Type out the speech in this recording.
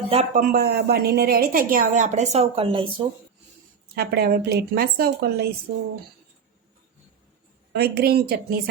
બધા અપ્પમ બનીને રેડી થઈ ગયા. હવે આપણે સર્વ કરી લઈશું. આપણે હવે પ્લેટમાં સર્વ કરી લઈશું. હવે ગ્રીન ચટણી.